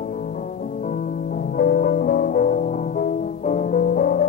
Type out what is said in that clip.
(no speech)